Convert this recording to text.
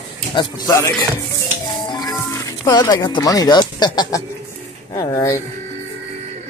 That's pathetic. But I got the money done. Alright.